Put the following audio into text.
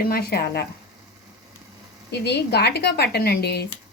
మసాలా ఇది ఘాటుగా పట్టనండి.